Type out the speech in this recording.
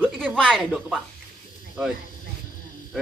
Gãy cái vai này được các bạn. Đây.